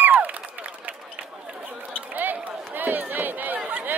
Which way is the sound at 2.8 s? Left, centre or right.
Right.